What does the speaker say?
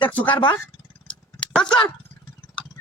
দেখছো কারবার? কাজ কর।